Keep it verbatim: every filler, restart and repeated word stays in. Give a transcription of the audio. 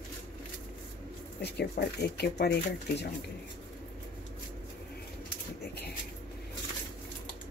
इसके ऊपर एक के ऊपर एक रखती जाऊंगी। देखें।